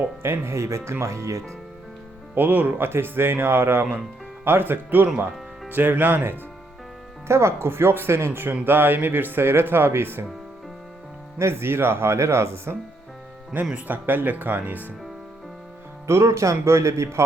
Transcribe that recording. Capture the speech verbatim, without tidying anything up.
O en heybetli mahiyet. Olur ateş zeyni aramın, artık durma, cevlan et. Tevakkuf yok senin için, daimi bir seyre tabisin. Ne zira hale razısın, ne müstakbelle kanisin. Dururken böyle bir.